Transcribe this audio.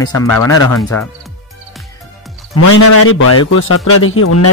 सम्भावना रहन्छ। महिनावारी भएको 17 देखि 19।